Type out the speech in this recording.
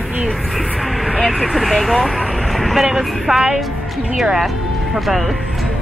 Answer to the bagel, but it was 5 lira for both.